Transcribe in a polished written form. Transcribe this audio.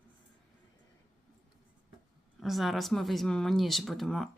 Зараз ми візьмемо ніж, будемо.